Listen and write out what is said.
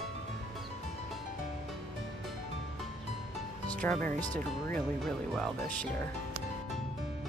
Strawberries did really, really well this year.